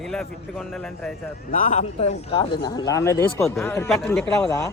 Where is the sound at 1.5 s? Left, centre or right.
Left.